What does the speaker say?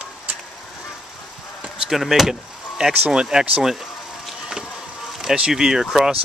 It's going to make an excellent, excellent SUV or crossover.